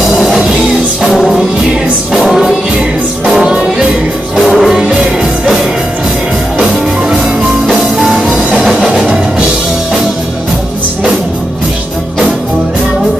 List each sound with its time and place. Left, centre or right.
0.0 s music: centre
3.3 s music: centre
8.1 s music: centre